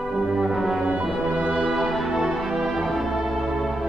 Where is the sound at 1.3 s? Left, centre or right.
Right.